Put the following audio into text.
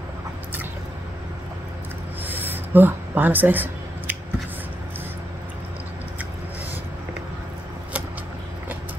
Wah, panas guys.